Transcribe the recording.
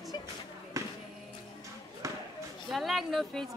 Your leg no fit.